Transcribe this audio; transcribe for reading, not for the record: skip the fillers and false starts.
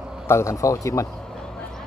Từ thành phố Hồ Chí Minh.